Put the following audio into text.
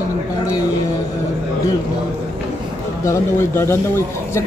په اړه ډېر دغه نه وایي، ډاډه نه وایي. ځکه.